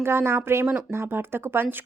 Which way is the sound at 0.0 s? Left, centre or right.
Right.